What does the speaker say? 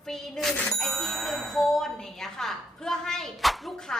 ฟรีหนึ่งไอศครีมหนึ่งคนอย่างเงี้ยค่ะ เพื่อให้ลูกค้า